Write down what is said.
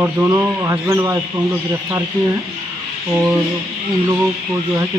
और दोनों husband wife को हम लोग गिरफ्तार किए हैं और उन लोगों को जो है कि।